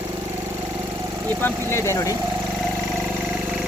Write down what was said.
ಈ ಪಂಪ್ ಇಲ್ಲೇ ಇದೆ ನೋಡಿ.